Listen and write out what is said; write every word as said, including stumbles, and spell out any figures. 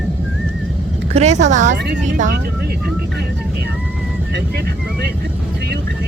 그래서 나왔습니다. 유종을 선택하여 주세요. 결제 방법을 선- 주요 금액.